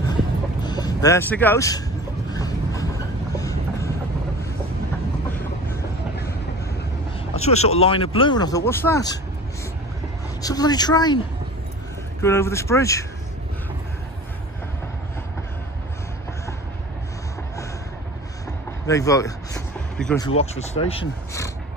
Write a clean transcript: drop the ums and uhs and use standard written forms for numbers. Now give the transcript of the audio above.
There she goes. I saw a sort of line of blue and I thought, what's that? It's a bloody train going over this bridge. They're going through Oxford Station.